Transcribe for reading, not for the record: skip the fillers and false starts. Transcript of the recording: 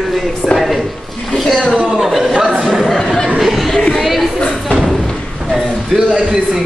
Really excited. Hello, what's your name? My name is Elisa. And do you like to sing?